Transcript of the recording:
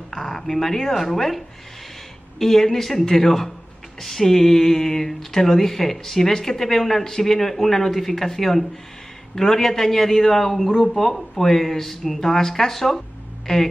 A mi marido, a Rubén, y él ni se enteró. Si te lo dije, si ves que te ve si viene una notificación, Gloria te ha añadido a un grupo, pues no hagas caso.